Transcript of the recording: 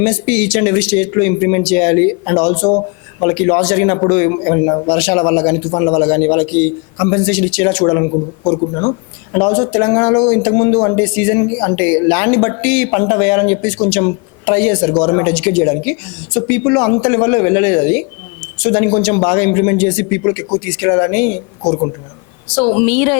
MSP each and every స్టేట్లో implement చేయాలి. And also వాళ్ళకి లాస్ జరిగినప్పుడు ఏమైనా వర్షాల వల్ల కానీ, తుఫాన్ల వల్ల కానీ వాళ్ళకి కంపెన్సేషన్ ఇచ్చేలా చూడాలని కోరుకుంటున్నాను. అండ్ ఆల్సో తెలంగాణలో ఇంతకుముందు అంటే సీజన్ అంటే ల్యాండ్ని బట్టి పంట వేయాలని చెప్పేసి కొంచెం ట్రై చేస్తారు గవర్నమెంట్ ఎడ్యుకేట్ చేయడానికి. సో పీపుల్లో అంత లెవెల్లో వెళ్ళలేదు అది. సో దాన్ని కొంచెం బాగా ఇంప్లిమెంట్ చేసి పీపుల్కి ఎక్కువ తీసుకెళ్ళాలని కోరుకుంటున్నాను. సో మీరు.